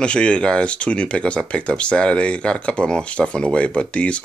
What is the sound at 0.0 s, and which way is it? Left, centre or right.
Speech, centre.